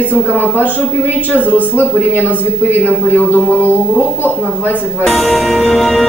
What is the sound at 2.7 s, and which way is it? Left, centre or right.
Speech, left.